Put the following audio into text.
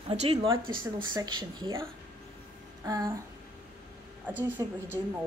I do like this little section here. I do think we could do more